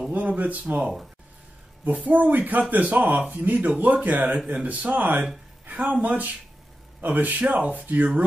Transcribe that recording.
A little bit smaller. Before we cut this off, you need to look at it and decide how much of a shelf do you really